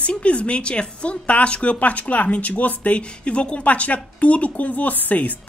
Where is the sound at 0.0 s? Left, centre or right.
Left.